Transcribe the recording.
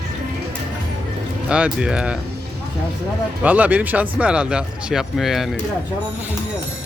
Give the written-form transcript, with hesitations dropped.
Hadi ya. Şansına bak. Vallahi benim şansım herhalde şey yapmıyor yani. Bir açar onu kullanıyor.